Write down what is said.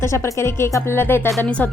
अशा प्रकारे केक आपल्याला देतात आणि स्वतः.